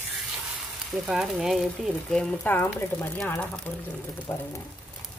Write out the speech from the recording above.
இங்கே பாருங்கள் எப்படி இருக்குது, முட்டை ஆம்லெட் மாதிரியே அழகாக பொரிஞ்சு வந்துருக்கு பாருங்கள்.